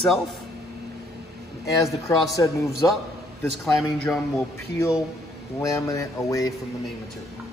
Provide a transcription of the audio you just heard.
Itself, as the crosshead moves up, this climbing drum will peel laminate away from the main material.